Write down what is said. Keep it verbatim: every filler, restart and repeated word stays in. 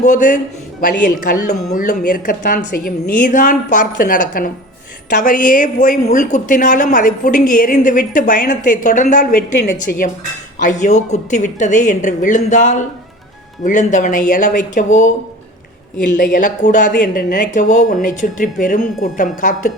போது வழியில் கல்லும் முள்ளும் இருக்கத்தான் செய்யும். நீதான் பார்த்து நடக்கணும். தவறியே போய் முள் குத்தினாலும் அதை பிடுங்கி எறிந்து விட்டு பயணத்தை தொடர்ந்தால் வெற்றி நிச்சயம். ஐயோ குத்தி விட்டதே என்று விழுந்தால் விழுந்தவனை எழ வைக்கவோ இல்லை எழக்கூடாது என்று நினைக்கவோ உன்னை சுற்றி பெரும் கூட்டம் காத்து.